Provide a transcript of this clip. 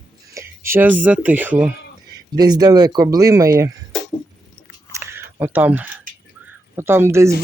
Щас затихло. Десь далеко блимає. Отам. Отам десь.